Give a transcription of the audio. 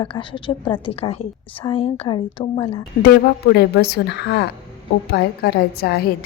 प्रकाशाचे प्रतीक आहे. सायंकाळी तुम्हाला देवापुढे बसून हा उपाय करायचा आहे.